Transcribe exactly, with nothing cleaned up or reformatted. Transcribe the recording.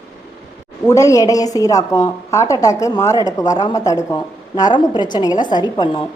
உடல் எடையை சீராக்கும், heart attack மாரடைப்பு வராமல் தடுக்கும், நரம்பு பிரச்சனைகளை சரி பண்ணும்.